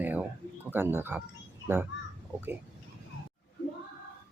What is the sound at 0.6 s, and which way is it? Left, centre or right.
Speech, centre.